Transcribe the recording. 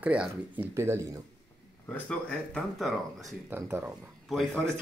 Crearvi il pedalino. Questo è tanta roba, sì. Tanta roba. Puoi fare.